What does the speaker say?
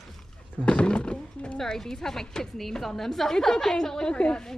Sorry, these have my kids' names on them, so It's okay. I totally forgot.